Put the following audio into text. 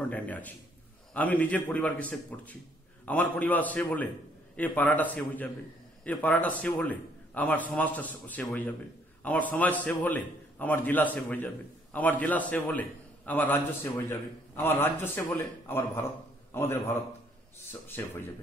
কোয়ারেন্টাইনে আছি। আমি নিজের পরিবারকে সেভ করছি। আমার পরিবার সেভ হলে এ পাড়াটা সেভ হয়ে যাবে, এ পাড়াটা সেভ হলে আমার সমাজটা সেভ হয়ে যাবে, আমার সমাজ সেভ হলে আমার জেলা সেভ হয়ে যাবে, আমার জেলা সেভ হলে আমার রাজ্য সেভ হয়ে যাবে, আমার রাজ্য সেভ হলে আমার ভারত, আমাদের ভারত সেভ হয়ে যাবে।